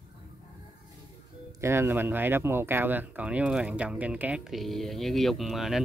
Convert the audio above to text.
Cho nên là mình phải đắp mô cao lên. Còn nếu các bạn trồng trên cát thì như cái vùng Ninh.